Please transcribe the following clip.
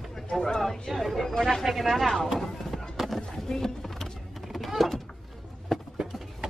We're not taking that out.